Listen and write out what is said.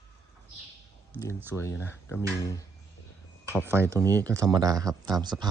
ดินสวยอยู่นะ ก็มี ขอบไฟตรงนี้ก็ธรรมดาครับตามสภาพ